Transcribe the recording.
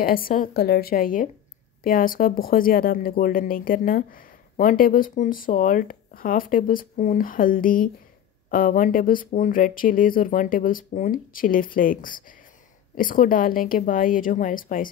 ऐसा कलर चाहिए प्याज का, बहुत ज़्यादा हमने गोल्डन नहीं करना। 1 tablespoon salt, half tablespoon हल्दी, 1 tablespoon red chillies और 1 tablespoon chilli flakes. इसको डालने के बाद ये जो हमारे स्पाइसेस।